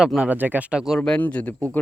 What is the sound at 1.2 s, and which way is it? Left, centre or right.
Speech, left.